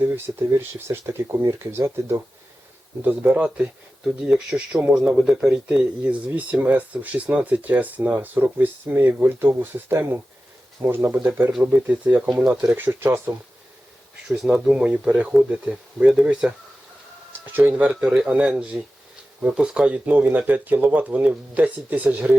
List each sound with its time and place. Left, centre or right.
0.0 s speech: right
3.0 s speech: right
4.0 s speech: centre
12.7 s speech: right
14.3 s speech: centre
17.4 s speech: right
18.0 s speech: centre